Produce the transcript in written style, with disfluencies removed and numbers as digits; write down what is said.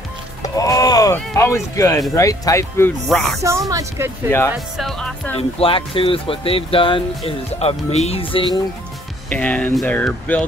Oh, always good, right? Thai food rocks. So much good food. Yeah. That's so awesome. And Blacktooth, what they've done is amazing. And they're building.